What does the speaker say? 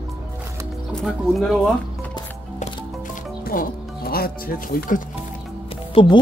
그거 밟고 못 내려와? 어? 아, 쟤 저기까지. 너 뭐?